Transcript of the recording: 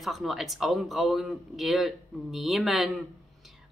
Einfach nur als Augenbrauengel nehmen.